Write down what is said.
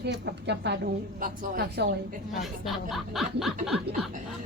เทพกับจำปาดง ปากซอย ปากซอย ปากซอย